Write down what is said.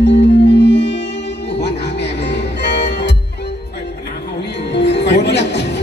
หวนหาแม่มึงนี่ ค่อยหาเฮาลี่ ผลเลือก